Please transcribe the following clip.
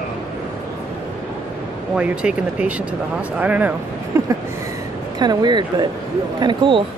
While you're taking the patient to the hospital. I don't know. Kind of weird, but kind of cool.